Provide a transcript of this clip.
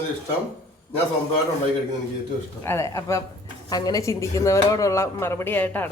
ഇഷ്ടം ഞാൻ സ്വന്തമായിട്ട് ഉണ്ടാക്കി കഴിക്കുന്നത് എനിക്ക് ഏറ്റവും ഇഷ്ടം. അതെ, അപ്പം അങ്ങനെ ചിന്തിക്കുന്നവരോടുള്ള മറുപടി ആയിട്ടാണ്.